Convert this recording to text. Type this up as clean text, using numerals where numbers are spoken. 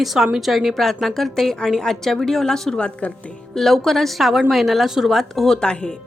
स्वामी चरणी प्रार्थना करते आणि आजच्या व्हिडिओला सुरुवात करते. लवकरच श्रावण महिन्याला सुरुवात होत आहे.